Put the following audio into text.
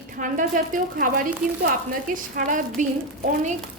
ঠান্ডা জাতীয় খাবারই কিন্তু আপনাকে সারা দিন অনেক